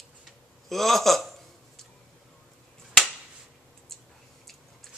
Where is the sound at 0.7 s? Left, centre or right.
Centre.